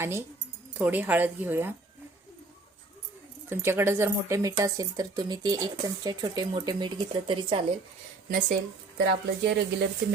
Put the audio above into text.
आणि थोडी हळद घेऊया. तुमच्याकडे जर मोठे मीठ असेल तर तुम्ही ते 1 चमचा छोटे मोठे मीठ घेतलं तरी चालेल, नसेल तर आपलं जे रेग्युलरचं.